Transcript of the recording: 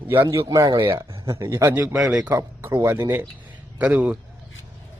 ย้อนยุคมากเลยอ่ะ ย้อนยุคมากเลยครอบครัวนี้ก็ดู